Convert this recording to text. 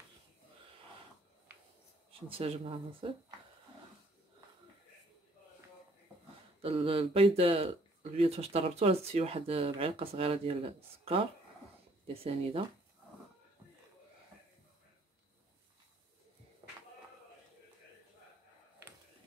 باش نسجم العناصر. البيض الأبيض فاش طربته زدت فيه واحد معلقه صغيرة ديال السكر ديال سنيده.